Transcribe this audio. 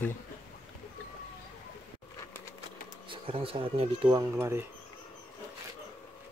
Sekarang saatnya dituang kemari.